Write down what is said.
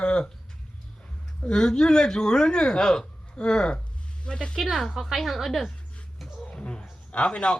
อยู่ในสูงแล้วนี่ ว่าจะกินล่ะ เขาใครหังเอาเด้อ เอาพี่น้อง